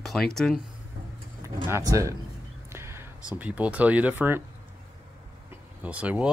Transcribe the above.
Plankton, and that's it. Some people tell you different. They'll say, well,